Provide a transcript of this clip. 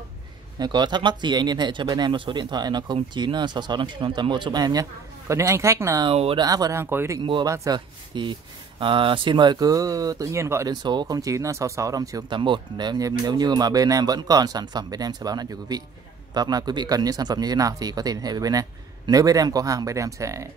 Có thắc mắc gì anh liên hệ cho bên em một số điện thoại là 09665981 giúp em nhé. Còn những anh khách nào đã và đang có ý định mua bát rời thì xin mời cứ tự nhiên gọi đến số 09665981. Nếu như mà bên em vẫn còn sản phẩm, bên em sẽ báo lại cho quý vị. Hoặc là quý vị cần những sản phẩm như thế nào thì có thể liên hệ với bên em. Nếu bên em có hàng, bên em sẽ